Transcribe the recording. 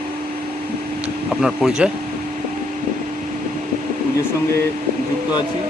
আপনার পরিচয়? পুজোর সঙ্গে যুক্ত আছি।